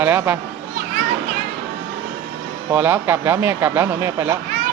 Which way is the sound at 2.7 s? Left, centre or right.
Centre.